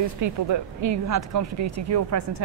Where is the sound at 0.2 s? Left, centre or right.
Right.